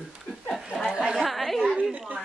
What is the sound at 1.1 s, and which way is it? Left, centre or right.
Speech, centre.